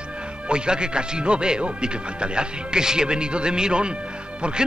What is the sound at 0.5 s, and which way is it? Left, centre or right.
Speech, right.